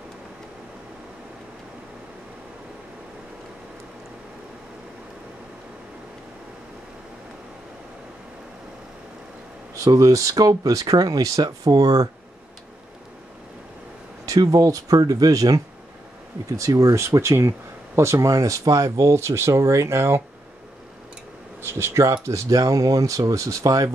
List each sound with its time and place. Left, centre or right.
9.8 s speech: right
14.2 s speech: right
21.6 s speech: right